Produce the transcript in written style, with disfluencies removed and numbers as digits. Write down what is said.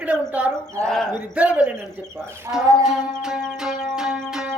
ఇక్కడే ఉంటారు, మీరిద్దరు వెళ్ళండి అని చెప్పారు.